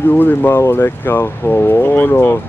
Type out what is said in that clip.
Ljudi malo neka ovo ono.